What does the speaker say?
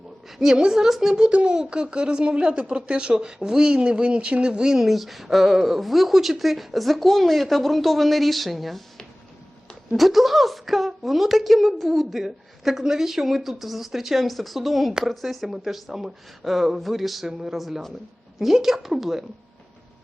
Ні, ми зараз не будемо розмовляти про те, що ви не винний чи не винний. Ви хочете законне та обґрунтоване рішення. Будь ласка, воно таким і буде. Так навіщо ми тут зустрічаємося в судовому процесі, ми теж саме вирішимо і розглянемо. Ніяких проблем.